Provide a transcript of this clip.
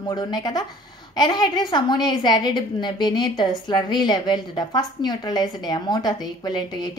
3 ఉన్నాయి కదా. Anhydrous ammonia is added beneath slurry level. The first neutralized amount of the equivalent to 80.